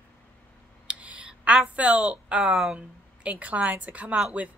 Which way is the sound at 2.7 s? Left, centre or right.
Right.